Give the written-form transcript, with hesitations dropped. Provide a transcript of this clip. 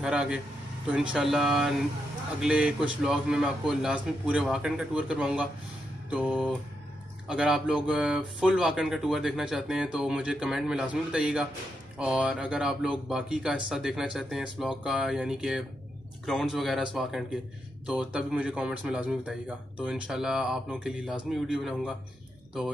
घर आ गए। तो इंशाल्लाह अगले कुछ व्लॉग्स में मैं आपको लाजमी पूरे वाह कैंट का टूर करवाऊँगा। तो अगर आप लोग फुल वाह कैंट का टूर देखना चाहते हैं तो मुझे कमेंट में लाजमी बताइएगा। और अगर आप लोग बाकी का हिस्सा देखना चाहते हैं इस व्लॉग का, यानी कि ग्राउंड्स वगैरह इस वाह कैंट के, तो तभी मुझे कमेंट्स में लाजमी बताइएगा। तो इंशाल्लाह आप लोगों के लिए लाजमी वीडियो बनाऊँगा। तो।